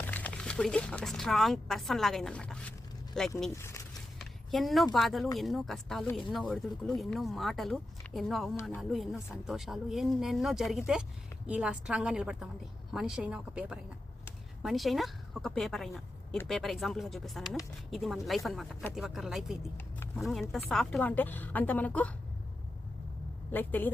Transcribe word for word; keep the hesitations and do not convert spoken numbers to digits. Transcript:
ఇప్పుడు ఇది ఒక స్ట్రాంగ్ పర్సన్ లాగా అయిందనమాట, లైక్ మీ. ఎన్నో బాధలు, ఎన్నో కష్టాలు, ఎన్నో ఒడిదుడుకులు, ఎన్నో మాటలు, ఎన్నో అవమానాలు, ఎన్నో సంతోషాలు, ఎన్నెన్నో జరిగితే ఇలా స్ట్రాంగ్గా నిలబడతామండి. మనిషి అయినా ఒక పేపర్ అయినా, మనిషి అయినా ఒక పేపర్ అయినా. ఇది పేపర్ ఎగ్జాంపుల్గా చూపిస్తాను నేను. ఇది మన లైఫ్ అనమాట. ప్రతి ఒక్కరి లైఫ్ ఇది. మనం ఎంత సాఫ్ట్గా ఉంటే అంత మనకు లైఫ్ తెలియదు.